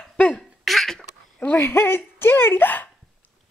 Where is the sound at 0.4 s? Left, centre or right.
Centre.